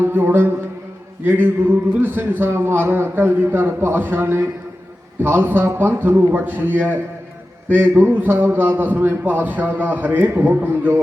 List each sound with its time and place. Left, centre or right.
0.0 s a man's voice: right